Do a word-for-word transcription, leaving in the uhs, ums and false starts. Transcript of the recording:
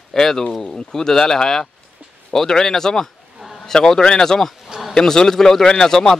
Eedu kuu dadaalahayaa, waa u duceynaynaa soo ma? Shaqa waa u duceynaynaa soo ma? Iyo mas-uuliyad kule waa u duceynaynaa soo ma?